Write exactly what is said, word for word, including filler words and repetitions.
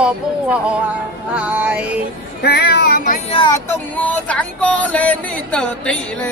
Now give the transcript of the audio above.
不爱。哎呀，妈呀，东我张过来你得地嘞。